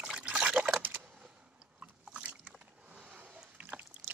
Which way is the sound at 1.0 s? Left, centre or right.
Centre.